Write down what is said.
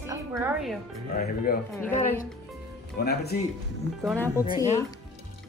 Where are you? All right, here we go. You got it. Bon appetit. Bon appetit. Right now?